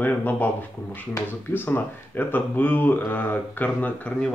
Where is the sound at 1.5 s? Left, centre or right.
Left.